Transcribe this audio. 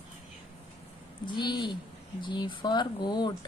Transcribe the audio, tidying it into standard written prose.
G, G for goat.